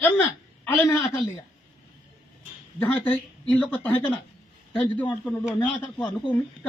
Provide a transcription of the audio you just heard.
ᱮᱢ ᱢᱮ, ᱟᱞᱮ ᱢᱮᱱᱟᱜ ᱟᱠᱟᱫ ᱞᱮᱭᱟ᱾ ᱡᱟᱦᱟᱸᱭ ᱛᱮᱦᱮᱧ ᱤᱱ ᱦᱤᱞᱳᱜ ᱠᱚ ᱛᱟᱦᱮᱸ ᱠᱟᱱᱟ, ᱛᱮᱦᱮᱧ ᱡᱩᱫᱤ ᱚᱸᱰᱮ ᱠᱚ ᱱᱚᱰᱮ ᱢᱮᱱᱟᱜ ᱟᱠᱟᱫ ᱠᱚᱣᱟ, ᱱᱩᱠᱩ ᱢᱤᱫ